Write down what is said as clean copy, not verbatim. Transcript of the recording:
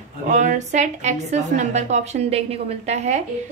और set access number का option देखने को मिलता है।